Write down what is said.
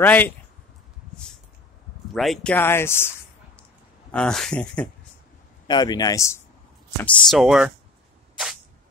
Right? Right, guys? That would be nice. I'm sore.